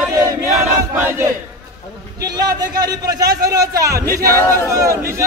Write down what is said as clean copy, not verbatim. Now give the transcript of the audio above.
मिळालाच पाहिजे. जिल्हाधिकारी प्रशासनाचा निषेध असो, निषेध.